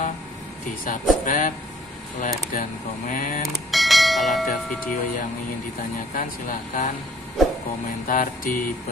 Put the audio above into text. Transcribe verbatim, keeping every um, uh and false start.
Di subscribe, like, dan komen. Kalau ada video yang ingin ditanyakan, silahkan komentar di bawah.